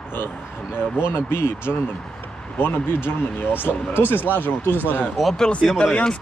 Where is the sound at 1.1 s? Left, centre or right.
Left.